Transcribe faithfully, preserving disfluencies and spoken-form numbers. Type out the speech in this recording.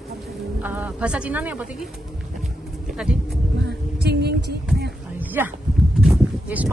Uh, bahasa Cina nih apa iki? Tadi? Cing Ying Ci. Iya. Yes.